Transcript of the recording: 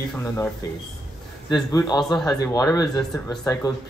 From the North Face. This boot also has a water-resistant recycled